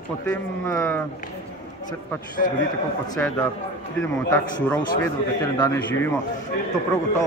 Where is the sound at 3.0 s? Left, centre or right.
Centre.